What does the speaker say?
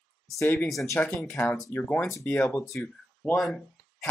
savings and checking accounts, you're going to be able to, one,